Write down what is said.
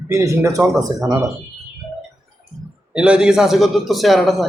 ফিনিশিংটা চলতেছে খানাটা। এলো এদিকে আছে কত তো চেহারাটা।